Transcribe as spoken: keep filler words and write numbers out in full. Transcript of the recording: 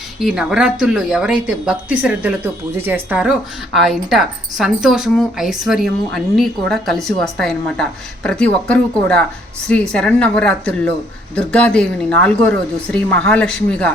ఈ నవరాత్రుల్లో ఎవరైతే భక్తి శ్రద్ధలతో పూజ చేస్తారో ఆ ఇంట సంతోషము, ఐశ్వర్యము అన్నీ కూడా కలిసి వస్తాయన్నమాట. ప్రతి ఒక్కరూ కూడా శ్రీ శరన్నవరాత్రుల్లో దుర్గాదేవిని నాలుగో రోజు శ్రీ మహాలక్ష్మిగా.